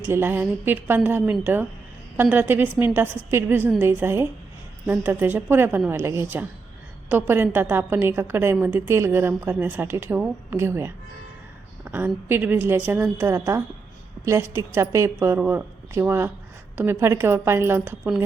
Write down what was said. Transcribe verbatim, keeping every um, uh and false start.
घेतलेलं आहे आणि पीठ पंधरा मिनटं पंधरा ते वीस मिनटं असंच पीठ भिजून द्यायचं आहे. नंतर त्याच्या पुऱ्या बनवायला घ्यायच्या. तोपर्यंत आता आपण एका कढईमध्ये तेल गरम करण्यासाठी ठेवून घेऊया. आणि पीठ भिजल्याच्या नंतर आता प्लॅस्टिकच्या पेपरवर किंवा तुम्ही फडक्यावर पाणी लावून थपून.